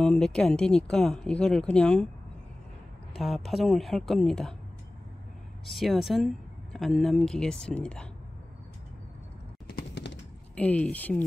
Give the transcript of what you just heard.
몇 개 안 되니까 이거를 그냥 다 파종을 할 겁니다. 씨앗은 안 남기겠습니다. A16.